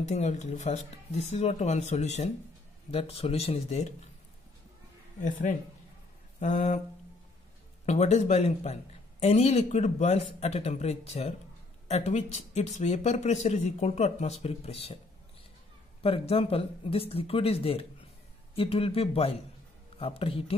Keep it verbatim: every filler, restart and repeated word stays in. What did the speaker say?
Thing I will tell you first. This is what one solution. That solution is there. Yes, right. Uh, what is boiling point? Any liquid boils at a temperature at which its vapor pressure is equal to atmospheric pressure. For example, this liquid is there. It will be boiled after heating.